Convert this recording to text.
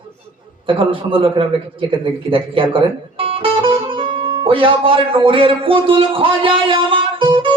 তখন সুন্দর লোকেরা কি দেখে খেয়াল করেন, ওই আমার নূরের পুতুল খোঁজায় আমার।